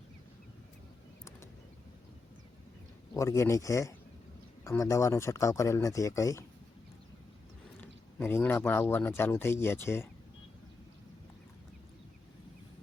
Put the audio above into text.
Organic છે, આમાં દવાનો છંટકાવ કરેલ નથી કંઈ. રીંગણા પણ આવવાના ચાલુ થઈ ગયા છે.